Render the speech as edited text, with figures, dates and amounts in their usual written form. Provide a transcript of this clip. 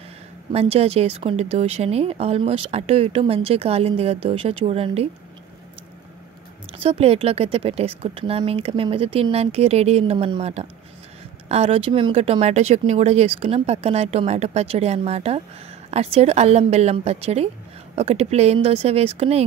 మంచిగా చేసుకోండి దోశని. ఆల్మోస్ట్ అటు ఇటు మంచిగా కాలింది కదా దోశ, చూడండి. సో ప్లేట్లోకి అయితే పెట్టేసుకుంటున్నాం. ఇంకా మేమైతే తినడానికి రెడీ ఉన్నామన్నమాట. ఆ రోజు మేము ఇంకా టొమాటో చట్నీ కూడా చేసుకున్నాం. పక్కన టొమాటో పచ్చడి అనమాట, అటు సైడ్ అల్లం బెల్లం పచ్చడి. ఒకటి ప్లెయిన్ దోశ వేసుకున్న.